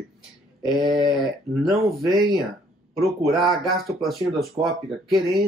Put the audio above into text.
Não venha procurar a gastroplastia endoscópica querendo